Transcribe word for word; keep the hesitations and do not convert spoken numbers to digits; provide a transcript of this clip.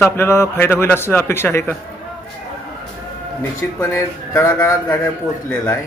आपल्याला फायदा होईल असं अपेक्षा आहे का? निश्चितपणे तळागाळात गाड्या पोचलेला आहे.